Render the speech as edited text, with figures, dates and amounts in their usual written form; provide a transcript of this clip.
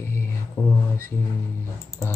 Aku mau ngasih.